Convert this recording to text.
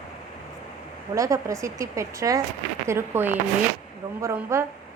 உலக பிரசித்தி பெற்ற திருக்கோயிலே ரொம்ப ரொம்ப.